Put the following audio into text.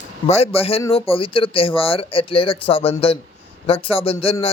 ભાઈ બહેનનો પવિત્ર તહેવાર એટલે રક્ષાબંધન. રક્ષાબંધનના.